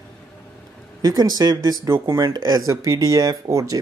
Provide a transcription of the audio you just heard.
You can save this document as a PDF or